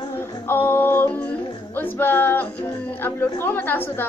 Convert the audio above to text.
او اوس به اپلوډ کوم تاسو ته.